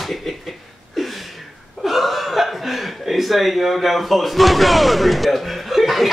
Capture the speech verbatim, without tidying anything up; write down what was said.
They say you don't never supposed to look up a freak though.